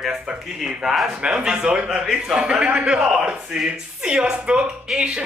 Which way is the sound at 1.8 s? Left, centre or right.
Centre.